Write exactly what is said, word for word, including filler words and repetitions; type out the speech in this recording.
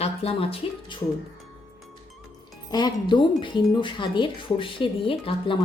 কাতলা মাছের ঝোল। একদম ভিন্ন স্বাদের সর্ষে দিয়ে কাতলা।